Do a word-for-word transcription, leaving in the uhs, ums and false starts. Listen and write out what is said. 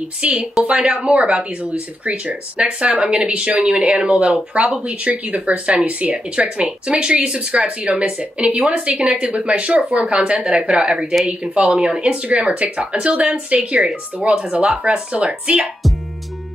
Deep sea, we'll find out more about these elusive creatures. Next time, I'm gonna be showing you an animal that'll probably trick you the first time you see it. It tricked me. So make sure you subscribe so you don't miss it. And if you wanna stay connected with my short form content that I put out every day, you can follow me on Instagram or TikTok. Until then, stay curious. The world has a lot for us to learn. See ya!